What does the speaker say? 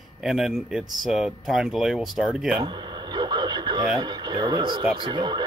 And then its time delay will start again. And there it is, stops again.